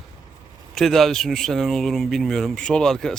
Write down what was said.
Tedavisini üstlenen olur mu bilmiyorum. Sol arka.